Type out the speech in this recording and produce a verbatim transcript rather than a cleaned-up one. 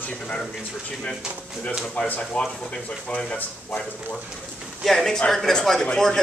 Achievement matter the means for achievement. It doesn't apply to psychological things like cloning. That's why it doesn't work. Yeah, it makes an argument as to why the court has.